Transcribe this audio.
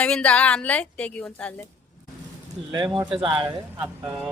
नवीन जाळं आणलंय, ते घेऊन चाललंय. लय मोठं जाळ आहे आता.